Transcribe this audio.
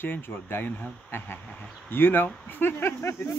Change or die in hell. You know.